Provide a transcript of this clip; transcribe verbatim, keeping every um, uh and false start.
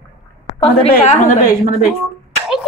Manda beijo, Posso brincar, Ruben? manda beijo, manda beijo.